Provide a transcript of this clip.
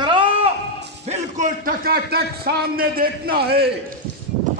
बिल्कुल टकाटक सामने देखना है।